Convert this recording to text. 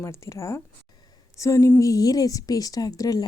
ಮಾಡ್ತೀರಾ. ಸೊ ನಿಮಗೆ ಈ ರೆಸಿಪಿ ಇಷ್ಟ ಆಗಿದ್ರೆ.